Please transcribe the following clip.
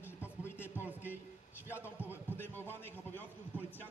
Rzeczypospolitej Polskiej, świadom podejmowanych obowiązków policjanta.